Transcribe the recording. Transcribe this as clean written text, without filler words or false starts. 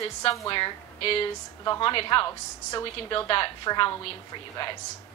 Somewhere is the haunted house, so we can build that for Halloween for you guys.